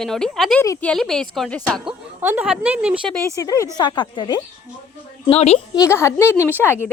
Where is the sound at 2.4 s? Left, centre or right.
Centre.